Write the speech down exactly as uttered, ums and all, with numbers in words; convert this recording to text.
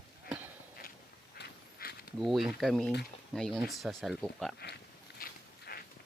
Going kami ngayon sa Saluka.